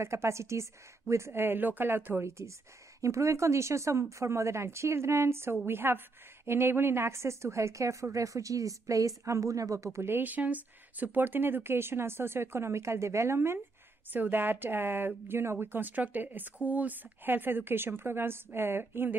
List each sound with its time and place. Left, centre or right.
0.0 s a woman's voice: right
1.4 s a woman's voice: right
9.9 s speech: right
14.1 s speech: right